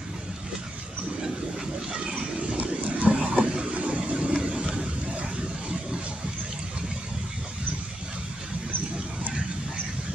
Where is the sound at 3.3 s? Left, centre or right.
Right.